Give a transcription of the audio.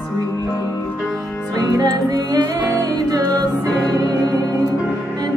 Sweet, sweet as the angels sing. And